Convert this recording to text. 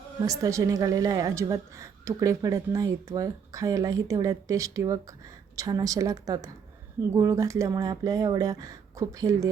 मस्त असे निघालेले आहे. अजिबात तुकडे पडत नाहीत व खायलाही तेवढ्या टेस्टी व छान अशा लागतात. गूळ घातल्यामुळे आपल्या ह्या वड्या खूप हेल्दी.